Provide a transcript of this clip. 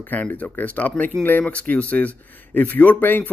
candies, okay? Stop making lame excuses. If you're paying for